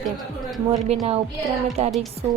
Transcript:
મોરબીના ઉપક્રમે તારીખ 16.